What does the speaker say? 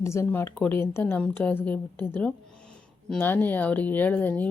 Design ಮಾಡಿಕೊಡಿ ಅಂತ ನಮ್ಮ ಚಾಯ್ಸ್ಗೆ ಬಿಟ್ಟಿದ್ದರು. ನಾನೇ ಅವ್ರಿಗೆ ಹೇಳಿದೆ, ನೀವು.